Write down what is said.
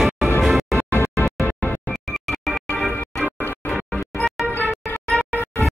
(no speech)